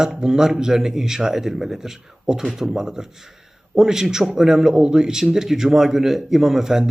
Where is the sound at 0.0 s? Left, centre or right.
Centre.